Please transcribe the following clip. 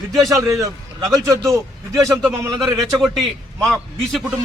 విద్వేషాలు రగల్చొద్దు, విద్వేషంతో మమ్మల్ని అందరినీ రెచ్చగొట్టి మా బీసీ కుటుంబ.